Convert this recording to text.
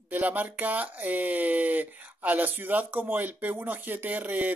De la marca a la ciudad como el P1 GTR.